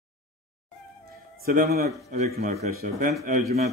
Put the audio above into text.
Selamun Aleyküm arkadaşlar. Ben Ercüment.